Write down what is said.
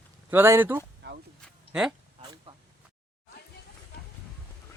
ચો થાય રે તું? હે?